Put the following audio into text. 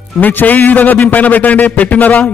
మీ చేయి ఈ విధంగా దీనిపైన పెట్టండి. పెట్టినారా?